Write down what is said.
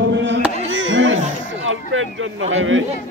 অল্পের জন্য হবে।